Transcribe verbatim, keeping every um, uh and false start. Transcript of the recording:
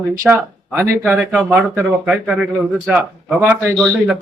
ವಿಷ ಹಾನಿಕಾರಕ ಮಾಡುತ್ತಿರುವ ಕಾರ್ಖಾನೆಗಳ ವಿರುದ್ಧ ಕ್ರಮ ಕೈಗೊಂಡು ಇಲ್ಲ.